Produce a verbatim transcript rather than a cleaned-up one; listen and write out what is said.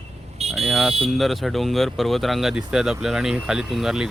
आणि हा सुंदर असा डोंगर, पर्वतरांगा दिसत आहेत आपल्याला आणि हे खाली तुंगारली.